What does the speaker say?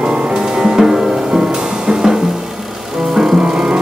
(no speech)